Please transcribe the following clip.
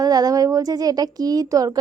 দাদাভাই বলছে যে এটা কি তরকারি।